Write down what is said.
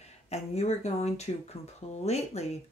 And you are going to completely